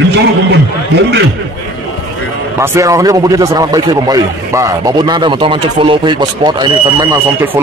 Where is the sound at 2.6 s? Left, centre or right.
Centre.